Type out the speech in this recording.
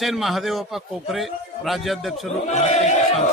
ಮಹಾದೇವಪ್ಪ ಕೋಕ್ರೆ, ರಾಜ್ಯಾಧ್ಯಕ್ಷರು, ಭಾರತೀಯ ಕಿಸಾನ್.